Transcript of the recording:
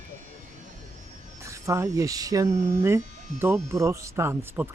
Trwa jesienny dobrostan.